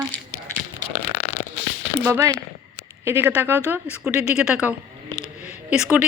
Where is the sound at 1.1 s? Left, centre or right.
Left.